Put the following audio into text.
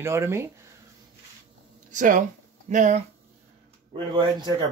You know what I mean? So now we're going to go ahead and take our